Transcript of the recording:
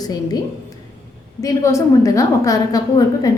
చూసేయండి. దీనికోసం ముందుగా ఒక అరకప్పు వరకు.